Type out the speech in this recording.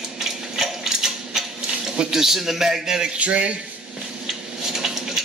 Put this in the magnetic tray.